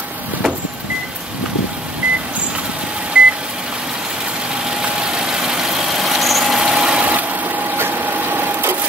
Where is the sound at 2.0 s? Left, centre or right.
Centre.